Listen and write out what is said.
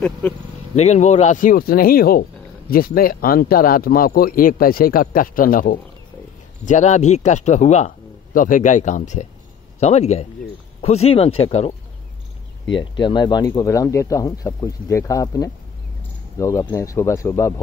लेकिन वो राशि उतनी ही हो जिसमें अंतरात्मा को एक पैसे का कष्ट न हो। जरा भी कष्ट हुआ तो फिर गए काम से, समझ गए? खुशी मन से करो। ये तो मैं वाणी को विराम देता हूँ। सब कुछ देखा आपने, लोग अपने सुबह सुबह।